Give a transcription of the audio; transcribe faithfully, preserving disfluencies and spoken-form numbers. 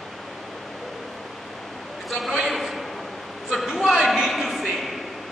It's of no use. So do I mean to say?